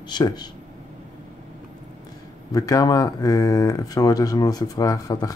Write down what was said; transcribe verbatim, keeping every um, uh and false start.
שש. וכמה אה, אפשרויות יש לנו לספרה אחת אחת?